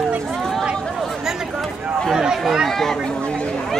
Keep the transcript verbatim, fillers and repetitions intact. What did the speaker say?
Jim and Fern's daughter Marina.